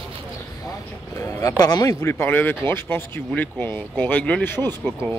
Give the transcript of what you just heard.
Apparemment, il voulait parler avec moi. Je pense qu'il voulait qu'on règle les choses, quoi,